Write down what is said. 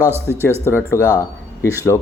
స్తుతి చేస్తున్నట్లుగా ఈ శ్లోకం.